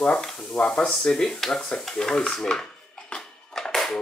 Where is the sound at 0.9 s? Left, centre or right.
Centre.